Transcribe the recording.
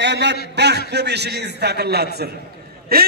Omad baxt bo'lib eshigingizni taqillatsin.